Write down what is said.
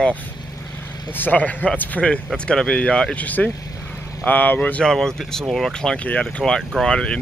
Off. So that's going to be interesting. Whereas the other one's a bit sort of clunky, I had to like grind it in.